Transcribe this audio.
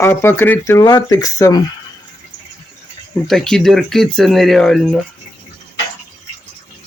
А покрити латексом такі дирки — це нереально.